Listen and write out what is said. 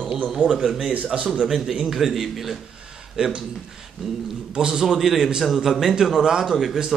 Un onore per me assolutamente incredibile. Posso solo dire che mi sento talmente onorato che questo